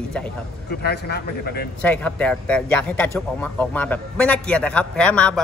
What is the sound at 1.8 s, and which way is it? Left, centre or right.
Speech, centre.